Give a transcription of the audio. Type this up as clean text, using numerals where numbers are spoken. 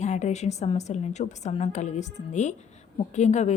Hydration సమస్యల నుంచి ఉపశమనం కలిగిస్తుంది. ముఖ్యంగా.